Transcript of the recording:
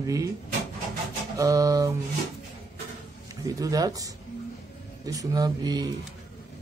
Be if you do that, this will not be.